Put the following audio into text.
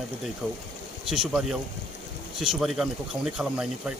बे दैखौ सिसुबारि गामिखौ खावनै खालामनायनिफ्राय।